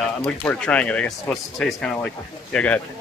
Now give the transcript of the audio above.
I'm looking forward to trying it. I guess it's supposed to taste kind of like, yeah, go ahead.